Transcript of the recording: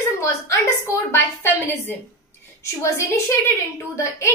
Was underscored by feminism. She was initiated into the